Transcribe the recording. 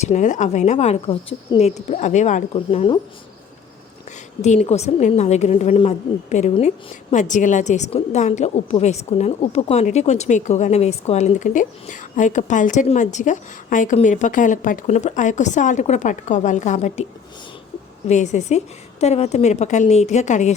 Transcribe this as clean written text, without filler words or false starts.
ఉన్నాయి కదా, అవైనా వాడుకోవచ్చు. నేనైతే ఇప్పుడు అవే వాడుకుంటున్నాను. దీనికోసం నేను నా దగ్గర ఉన్నటువంటి పెరుగుని మజ్జిగలా చేసుకుని దాంట్లో ఉప్పు వేసుకున్నాను. ఉప్పు క్వాంటిటీ కొంచెం ఎక్కువగానే వేసుకోవాలి, ఎందుకంటే ఆ యొక్క పల్చటి మజ్జిగ ఆ యొక్క మిరపకాయలకు పట్టుకున్నప్పుడు ఆ యొక్క సాల్ట్ కూడా పట్టుకోవాలి కాబట్టి వేసేసి తర్వాత మిరపకాయలు నీట్గా కడిగేసి.